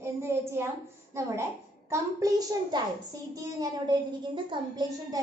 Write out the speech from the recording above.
എന്ത് ചെയ്യാം? നമ്മുടെ completion time CT ഞാൻ ഇവിടെ എഴുതിയിരിക്കുന്നത് കംപ്ലീഷൻ ടൈം.